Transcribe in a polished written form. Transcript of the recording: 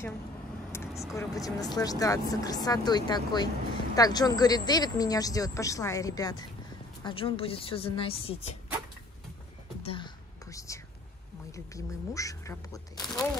Скоро будем наслаждаться красотой такой. Так, Джон говорит, Дэвид меня ждет. Пошла я, ребят. А Джон будет все заносить. Да, пусть мой любимый муж работает. Ну.